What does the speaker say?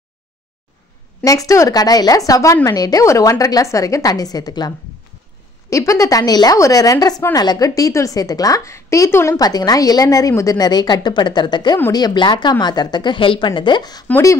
Next ஒரு கடாயில் stove on பண்ணிவிட்டு ஒரு 1.5 கிளாஸ் வரைக்கும் தண்ணி சேர்த்துக்கலாம். இப்போ இந்த தண்ணியில் ஒரு 2.5 ஸ்பூன் அளவுக்கு டீ தூள் சேர்த்துக்கலாம். டீ தூளும் பார்த்தீங்கன்னா இளநரை முதிர்நரை கட்டுப்படுத்துறதுக்கு, முடியை பிளாக்காக மாற்றுறதுக்கு ஹெல்ப் பண்ணுது. முடி